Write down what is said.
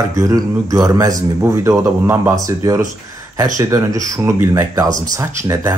Görür mü, görmez mi? Bu videoda bundan bahsediyoruz. Her şeyden önce şunu bilmek lazım. Saç neden